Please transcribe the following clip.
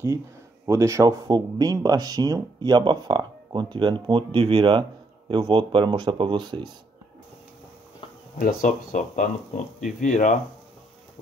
Aqui, vou deixar o fogo bem baixinho e abafar. Quando tiver no ponto de virar, eu volto para mostrar para vocês. Olha só, pessoal, tá no ponto de virar.